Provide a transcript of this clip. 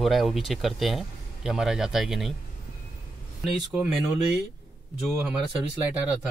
हो रहा है वो भी चेक करते हैं कि हमारा जाता है कि नहीं। हमने इसको मैनुअली जो हमारा सर्विस लाइट आ रहा था।